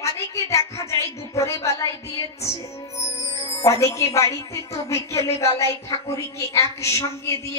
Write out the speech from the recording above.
অনেকে দেখা যায় দুপুরে বেলায় দিয়েছে, অনেকে বাড়িতে তো বিকেলে বেলায় ঠাকুরকে একসঙ্গে দিয়ে।